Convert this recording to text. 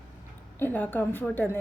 ఇలా కంఫర్ట్ అనేది.